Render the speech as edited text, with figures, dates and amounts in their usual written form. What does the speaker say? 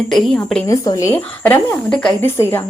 தெரியும் அப்படின்னு சொல்லி ரம்யா வந்து கைது செய்யறாங்க.